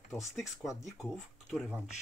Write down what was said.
To z tych składników, które Wam